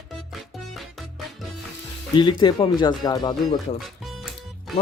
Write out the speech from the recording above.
Birlikte yapamayacağız galiba. Dur bakalım.